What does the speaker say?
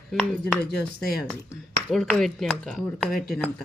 రుజులు రుజి వస్తాయి అవి. ఉడకబెట్టినాక. ఉడకబెట్టినాక.